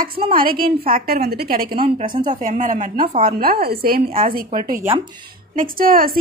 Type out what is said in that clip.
Maximum array gain factor வந்துட்டு கிடைக்கணும் in presence of M எலமெண்ட்னா formula same as equal to M. Next.